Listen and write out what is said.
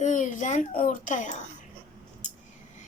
O yüzden ortaya.